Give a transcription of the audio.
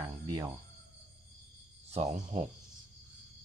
อย่างเดียว 26